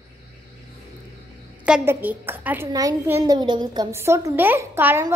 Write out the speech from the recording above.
Cut the cake. At 9 p.m. the video will come. So today Car.